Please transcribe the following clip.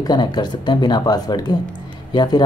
Connect कर सकते हैं बिना पासवर्ड के। या फिर।